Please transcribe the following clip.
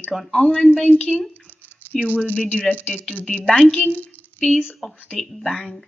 Click on online banking. You will be directed to the banking page of the bank.